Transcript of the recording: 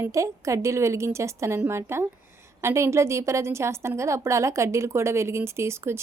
అంటే కడ్డీలు వెలిగించేస్తానమాట. అంటే ఇంట్లో దీపారాధన చేస్తాను కదా, అప్పుడు అలా కడ్డీలు కూడా వెలిగించి తీసుకొచ్చి.